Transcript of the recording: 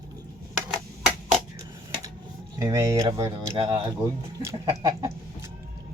May mahirap ba naman nakaka-gold?